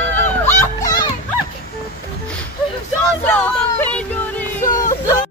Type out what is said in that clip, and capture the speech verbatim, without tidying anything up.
Soso! Soso!